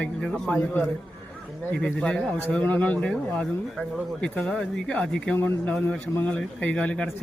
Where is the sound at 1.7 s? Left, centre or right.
Centre.